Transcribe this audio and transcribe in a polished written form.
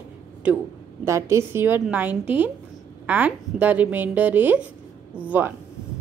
2, that is your 19, and the remainder is 1.